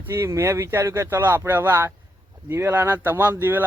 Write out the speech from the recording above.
પછી મેં વિચાર્યું કે ચલો આપણે હવે આ દિવેલાના તમામ દિવેલા.